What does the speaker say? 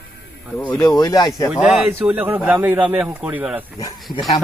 ওইলে আইছে। ওইলে এসে ওইলে এখন গ্রামে গ্রামে এখন করিবার আছে। গ্রাম।